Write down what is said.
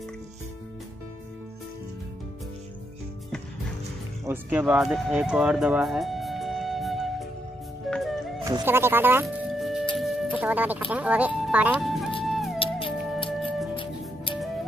उसके बाद एक और दवा है। उसके बाद एक और दवा है, तो वो दवा दिखाते हैं, वो भी पाउडर है।